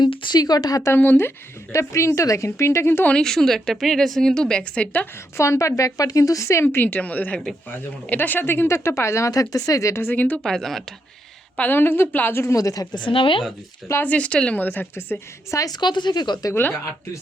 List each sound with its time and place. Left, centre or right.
0.0 s speech: left
0.9 s a woman's voice: left
1.7 s speech: left
3.1 s a woman's voice: centre
5.4 s speech: left
6.7 s a woman's voice: left
10.0 s a woman's voice: left
10.4 s speech: centre
11.5 s a woman's voice: left
12.5 s a woman's voice: left
14.0 s a woman's voice: centre
14.6 s a woman's voice: left
15.5 s a woman's voice: left